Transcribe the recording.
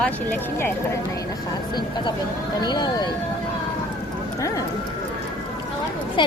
ว่าชิ้นเล็กชิ้นใหญ่ขนาดไหนนะคะ ซึ่งก็จะเป็นตัวนี้เลย เสร็จ